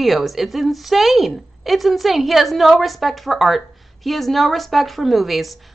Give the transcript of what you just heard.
It's insane. It's insane. He has no respect for art. He has no respect for movies.